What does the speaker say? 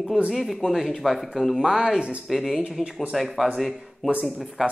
Inclusive, quando a gente vai ficando mais experiente, a gente consegue fazer uma simplificação.